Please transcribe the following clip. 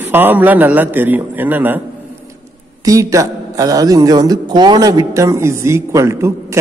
Formula நல்லா தெரியும். என்னன்னா தீட்டா, அதாவது இங்க வந்து கோண விட்டம் is equal to.